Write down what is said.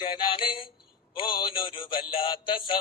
ഓനൊരു വല്ലാത്ത.